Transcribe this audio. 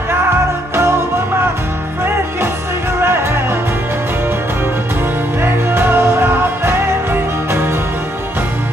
Gotta go, but my friend can stick around. Take a load off, Fanny.